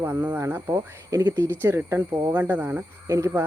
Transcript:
വന്നതാണ്. അപ്പോൾ എനിക്ക് തിരിച്ച് റിട്ടേൺ പോകേണ്ടതാണ്. എനിക്ക്.